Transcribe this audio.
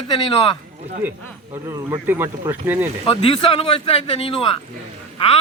ನೀನು. ಅದ್ರ ಮಟ್ಟಿ ಮಟ್ಟ ಪ್ರಶ್ನೆನೇ ಇದೆ. ದಿವಸ ಅನುಭವಿಸ್ತಾ ಇದ್ದೆ ನೀನು. ಆ.